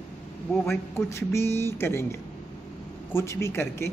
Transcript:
वो भाई कुछ भी करेंगे, कुछ भी करके।